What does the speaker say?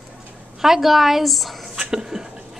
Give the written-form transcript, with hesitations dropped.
Hi guys.